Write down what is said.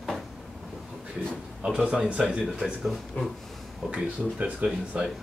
Okay, ultrasound inside, is it the testicle? Mm. Okay, so testicle inside.